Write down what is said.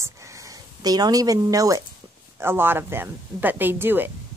They don't even know it, a lot of them, but they do it.